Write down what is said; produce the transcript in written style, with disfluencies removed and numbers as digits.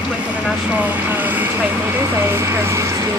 With International Triton Leaders, I encourage you to